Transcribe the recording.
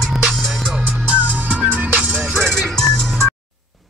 Let go. Let go.